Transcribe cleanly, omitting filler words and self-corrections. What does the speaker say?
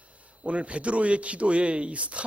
오늘 베드로의 기도의 이 스타일.